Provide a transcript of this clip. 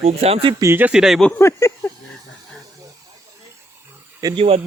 ปลูก 30 ปีจักสิได้บ่ เห็นอยู่วัด